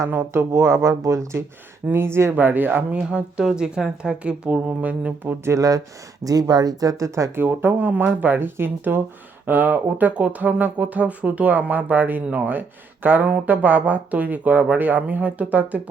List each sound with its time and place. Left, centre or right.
0.1 s speech: right
0.5 s speech: right
1.9 s speech: right
2.3 s speech: right
2.9 s a woman's voice: right
4.2 s speech: right
6.9 s speech: right
7.3 s speech: right